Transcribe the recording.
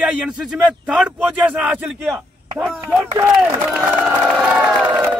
NCC में third position हासिल किया।